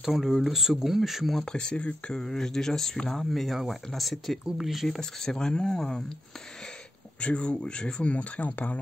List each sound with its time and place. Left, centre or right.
0.0 s speech: centre
1.4 s speech: centre
7.2 s speech: centre